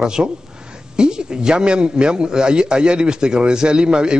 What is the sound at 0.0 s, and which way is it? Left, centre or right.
A man's voice, centre.